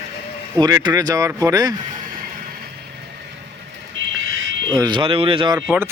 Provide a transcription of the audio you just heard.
উড়ে টুড়ে যাওয়ার পরে, ঝড়ে উড়ে যাওয়ার পর।